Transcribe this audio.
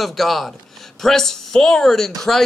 Of God. Press forward in Christ.